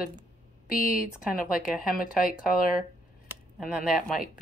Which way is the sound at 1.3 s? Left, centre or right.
Left.